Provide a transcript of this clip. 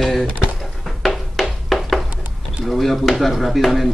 Se lo voy a apuntar rápidamente.